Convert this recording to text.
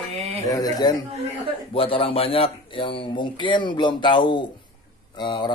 Ya, Mas Jejen. Buat orang banyak yang mungkin belum tahu orang.